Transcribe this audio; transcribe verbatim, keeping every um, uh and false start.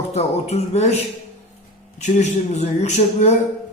otuz beş kirişimizin yüksekliği.